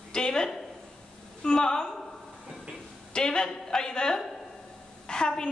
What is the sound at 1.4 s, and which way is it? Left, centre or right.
Speech, centre.